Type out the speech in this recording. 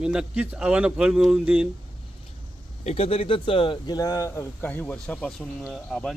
मी नक्कीच आव्हानं फळ मिळवून देईन. एकंदरीतच गेल्या काही वर्षापासून आबां.